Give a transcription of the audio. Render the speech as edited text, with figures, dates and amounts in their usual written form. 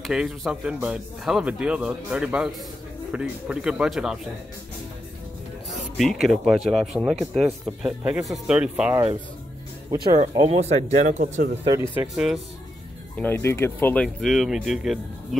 Ks or something, but hell of a deal though, 30 bucks. Pretty good budget option. Speaking of budget option, look at this, the Pegasus 35s, which are almost identical to the 36s. You know, you do get full length zoom, you do get